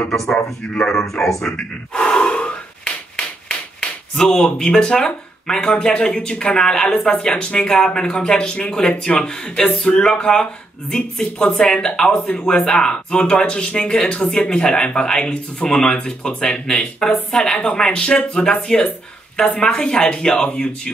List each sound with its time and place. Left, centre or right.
0.8 s speech: centre